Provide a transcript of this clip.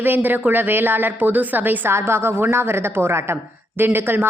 தேவேந்திர குல வேளாளர் பொது சபை சார்பாக உண்ணாவிரத போராட்டம். திண்டுக்கல்.